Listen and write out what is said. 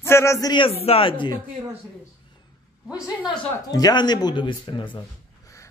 Це розріз ззаді. Такий розріз. Вези назад. Я не буду везти назад.